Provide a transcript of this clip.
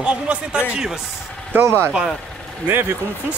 Algumas tentativas. Então vai. Pra, né, ver como funciona.